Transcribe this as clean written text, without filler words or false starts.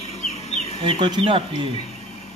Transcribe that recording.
Et continue à prier.